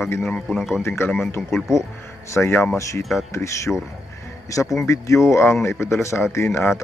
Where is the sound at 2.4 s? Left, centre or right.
Left.